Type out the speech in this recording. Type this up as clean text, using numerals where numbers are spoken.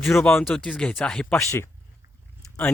05234 घ्यायचा आहे 500. आणि